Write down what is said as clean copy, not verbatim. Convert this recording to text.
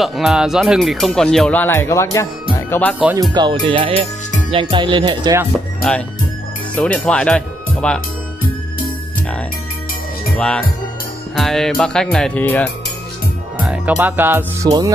Doãn Hưng thì không còn nhiều loa này các bác nhé. Đấy, các bác có nhu cầu thì hãy nhanh tay liên hệ cho em. Đây, số điện thoại đây các bạn. Đấy. Và hai bác khách này thì đấy, các bác xuống.